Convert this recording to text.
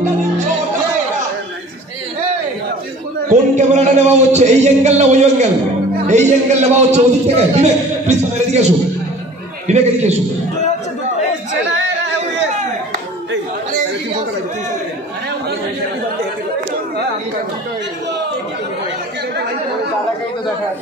কোন ক্যামেরাটা নেওয়া হচ্ছে, এই অ্যাঙ্গেল না ওই অ্যাঙ্গেল? এই অ্যাঙ্গেল নেওয়া হচ্ছে ওদিক থেকে। বিবেক প্লিজ এদিকে এসো, বিবেক এদিকে এসো।